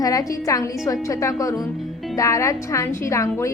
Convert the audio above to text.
घराची चांगली स्वच्छता करून दारात छानशी रांगोळी.